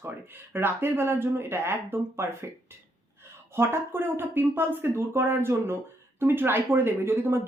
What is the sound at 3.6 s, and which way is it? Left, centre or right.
A woman's voice, right.